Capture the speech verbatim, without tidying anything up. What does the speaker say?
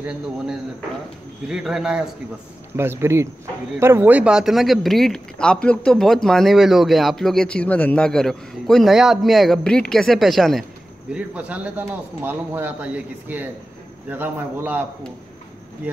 रहने दो, वो नहीं लगता, ब्रीड रहना है उसकी बस। बस ब्रीड। पर वही बात है ना कि ब्रीड, आप लोग तो बहुत माने हुए लोग हैं, आप लोग ये चीज़ में धंधा करो, कोई नया आदमी आएगा ब्रीड कैसे पहचाने? ब्रीड पहचान लेता ना, उसको मालूम हो जाता ये किसकी है। जैसा मैं बोला आपको।